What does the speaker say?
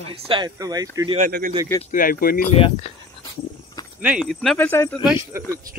पैसा है तो भाई स्टूडियो वालों को लेके तू आईफोन ही ले आ। नहीं, इतना पैसा है तो भाई।